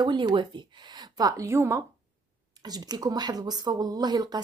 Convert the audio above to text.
اللي هو فيه. فاليوم جبت لكم واحد الوصفة والله.